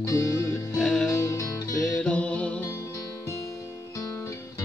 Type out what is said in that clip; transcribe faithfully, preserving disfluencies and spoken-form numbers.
Could have it all.